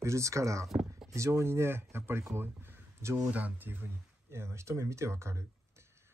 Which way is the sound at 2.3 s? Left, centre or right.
Right.